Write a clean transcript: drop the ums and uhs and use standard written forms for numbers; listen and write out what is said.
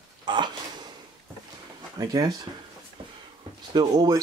I guess. Still always.